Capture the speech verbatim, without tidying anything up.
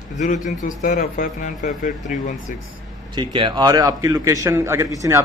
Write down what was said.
Zero तीन सौ सतारह five nine five eight three one six। ठीक है, और आपकी लोकेशन अगर किसी ने।